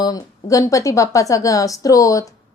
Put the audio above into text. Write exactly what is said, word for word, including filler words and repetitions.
गणपती बाप्पाचा ग स्त्रोत.